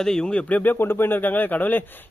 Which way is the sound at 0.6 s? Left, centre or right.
Left.